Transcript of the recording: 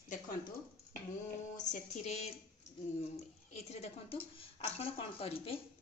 ଦେଖନ୍ତୁ, ମୁଁ ସେଥିରେ ଏଇଥିରେ ଦେଖନ୍ତୁ, ଆପଣ କ'ଣ କରିବେ।